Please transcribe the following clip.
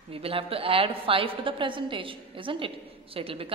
We will have to add 5 to the present age, isn't it? So it will become